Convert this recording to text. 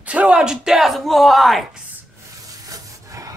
200,000 likes!